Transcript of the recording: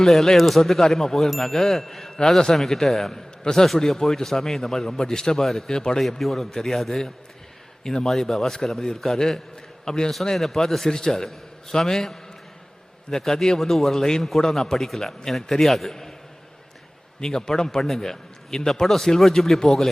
எல்லாம் ஏதோ சொந்த காரியமாக போயிருந்தாங்க. ராஜாசாமி கிட்ட பிரசாத் ஸ்டுடியோ போயிட்டு, சாமி இந்த மாதிரி ரொம்ப டிஸ்டர்பாக இருக்குது, படம் எப்படி வரும்னு தெரியாது, இந்த மாதிரி பாஸ்கர் மாதிரி இருக்கார் அப்படின்னு சொன்னால் என்னை பார்த்து சிரித்தார். சுவாமி, இந்த கதையை வந்து ஒரு லைன் கூட நான் படிக்கலை, எனக்கு தெரியாது, நீங்கள் படம் பண்ணுங்க. இந்த படம் சில்வர் ஜூப்ளி போகலை.